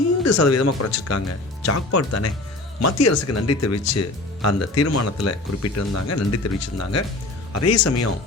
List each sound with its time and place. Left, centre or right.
0.3 s speech: left